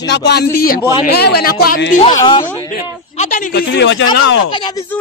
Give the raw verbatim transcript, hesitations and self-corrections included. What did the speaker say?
Nakwambia. Wewe nakwambia. Hata ni vizuri. Katulie, wachana nao. Fanya vizuri.